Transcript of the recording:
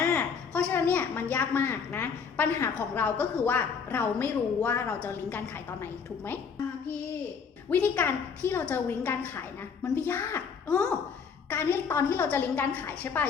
เพราะฉะนั้นเนี่ยมันยากมากนะ ปัญหาของเราก็คือว่าเราไม่รู้ว่าเราจะลิงก์การขายตอนไหนถูกไหมพี่ วิธีการที่เราจะลิงก์การขายนะ มันไม่ยาก การที่ตอนที่เราจะลิงก์การขายใช่ป่ะ